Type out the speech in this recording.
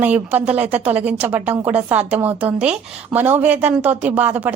ఇబ్బందులు అయితే తొలగించబడడం కూడా సాధ్యమవుతుంది. మనోవేదనతో బాధపడుతున్న.